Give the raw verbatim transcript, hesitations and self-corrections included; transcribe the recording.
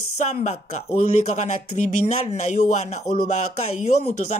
Osambaka, olekaka na tribunal na yo wana, olobaka ka yo moto oza.